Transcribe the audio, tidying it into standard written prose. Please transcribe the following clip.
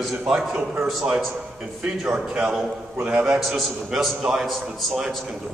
If I kill parasites in feedyard cattle where they have access to the best diets that science can